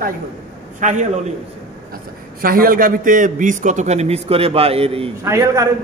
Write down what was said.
তাই হইবে, শাহিওয়াল হলেই হয়েছে। আচ্ছা, শাহিওয়াল গাভীতে বীজ কতখানি মিস করে বা এর শাহিওয়াল।